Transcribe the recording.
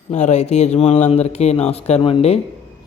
నా రైతు యజమానులందరికీ నమస్కారం అండి.